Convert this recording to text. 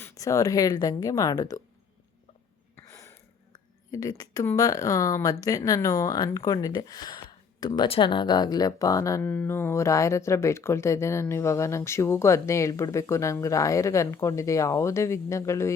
So ಅವ್ರು ಹೇಳ್ದಂಗೆ ಮಾಡೋದು. ಈ ರೀತಿ ತುಂಬ ಮದುವೆ ನಾನು ಅಂದ್ಕೊಂಡಿದ್ದೆ ತುಂಬ ಚೆನ್ನಾಗಾಗಲಪ್ಪ. ನಾನು ರಾಯರ ಹತ್ರ ಬೇಡ್ಕೊಳ್ತಾ ಇದ್ದೆ. ನಾನು ಇವಾಗ ನಂಗೆ ಶಿವುಗೂ ಅದನ್ನೇ ಹೇಳ್ಬಿಡ್ಬೇಕು. ನಂಗೆ ರಾಯರಿಗೆ ಅಂದ್ಕೊಂಡಿದ್ದೆ ಯಾವುದೇ ವಿಘ್ನಗಳು.